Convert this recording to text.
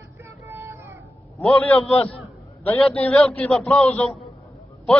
Molio bih vas da jednim velikim aplauzom.